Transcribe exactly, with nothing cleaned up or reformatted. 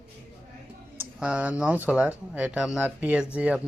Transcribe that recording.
নন solar, এটা আপনার PSG.